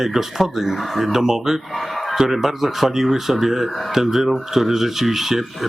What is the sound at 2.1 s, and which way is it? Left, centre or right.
Speech, centre.